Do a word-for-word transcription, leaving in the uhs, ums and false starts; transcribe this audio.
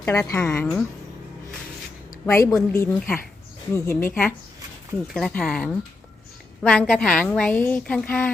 กระถาง ไว้บนดินค่ะ นี่เห็นไหมคะ นี่กระถาง วางกระถางไว้ข้างๆ